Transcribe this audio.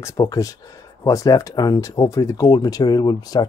Bucket what's left, and hopefully the gold material will start.